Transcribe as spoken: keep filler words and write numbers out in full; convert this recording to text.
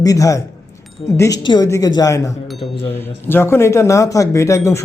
বিধায় দৃষ্টি ওইদিকে যায় না। এটা বোঝা যাচ্ছে। যখন এটা না থাকবে, এটা একদম।